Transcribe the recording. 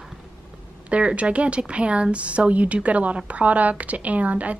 They're gigantic pans, so you do get a lot of product, and I